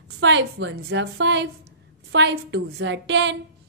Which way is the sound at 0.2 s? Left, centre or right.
Right.